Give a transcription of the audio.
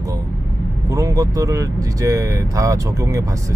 거, 그런 것들을 이제 다 적용해 봤을.